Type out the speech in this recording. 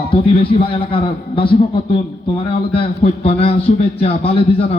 Protibesi ba elakar basi pokkottun tomare olode hojpana, subeccha, baledi jana.